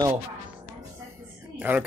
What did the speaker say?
I don't.